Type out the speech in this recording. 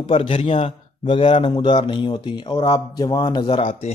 ऊपर झरियाँ वगैरह नमूदार नहीं होती और आप जवान नज़र आते हैं।